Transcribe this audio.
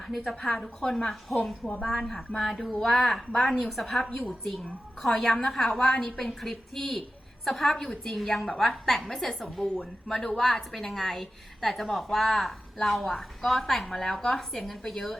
นิวจะพาทุกคนมา home tour บ้านค่ะ มาดูว่าบ้านนิวสภาพอยู่จริง ขอย้ำนะคะว่าอันนี้เป็นคลิปที่สภาพอยู่จริงยังแบบว่าแต่งไม่เสร็จสมบูรณ์ มาดูว่าจะเป็นยังไง แต่จะบอกว่าเราอ่ะก็แต่งมาแล้วก็เสียเงินไปเยอะ